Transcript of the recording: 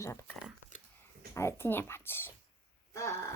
Żabkę. Ale ty nie patrz.